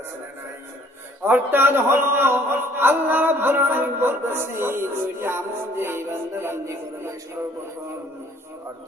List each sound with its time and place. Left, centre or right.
1.2 s a man's voice: right